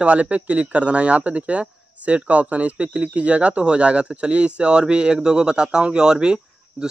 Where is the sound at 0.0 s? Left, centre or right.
Right.